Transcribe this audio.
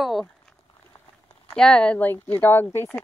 Yeah, like your dog basically.